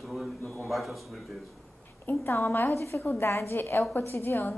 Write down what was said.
No combate ao sobrepeso? Então, a maior dificuldade é o cotidiano.